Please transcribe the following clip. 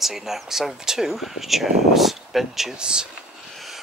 See now. So the two chairs, benches.